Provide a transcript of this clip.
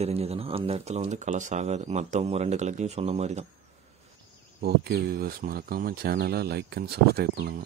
தெரிஞ்சதுன்னா அந்த இடத்துல வந்து களை சாகாது. மற்ற ரெண்டு களைக்கும் சொன்ன மாதிரி தான். ஓகே வியூவர்ஸ், மறக்காமல் சேனலை like and subscribe பண்ணுங்கள்.